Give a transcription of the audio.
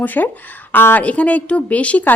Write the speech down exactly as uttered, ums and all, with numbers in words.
আর এখানে একটু বেশি।